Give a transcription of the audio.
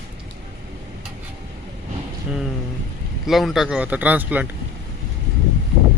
लावून टाकावं आता ट्रान्सप्लांट.